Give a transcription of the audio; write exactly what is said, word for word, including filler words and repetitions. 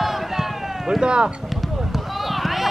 멀다.